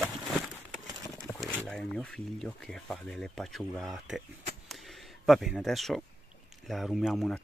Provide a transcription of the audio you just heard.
Quella è mio figlio che fa delle paciugate. Va bene, adesso la rumiamo un